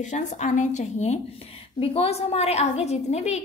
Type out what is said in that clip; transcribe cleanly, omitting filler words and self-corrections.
आने चाहिए, because हमारे आगे जितने भी।